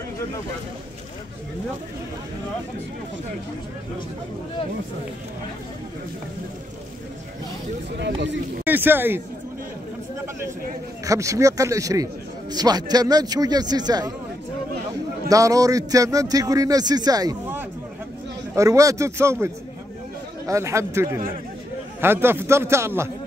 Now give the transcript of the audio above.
سعيد 500 قل 20. صباح الثمن شوية سي سعيد، ضروري الثمن تيقول لنا سي سعيد. روات وتصومت الحمد لله، هذا فضل تاع الله.